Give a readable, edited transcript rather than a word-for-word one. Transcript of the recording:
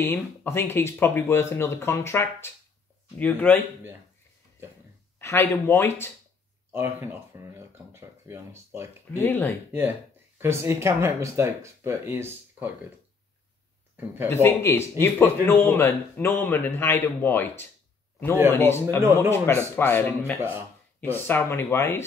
I think he's probably worth another contract. Do you agree? Yeah, definitely. Hayden White. I reckon offer him another contract, to be honest. Like, really? Yeah, because he can make mistakes, but he's quite good. The thing is, you put Norman and Hayden White. Norman is a much better player in so many ways.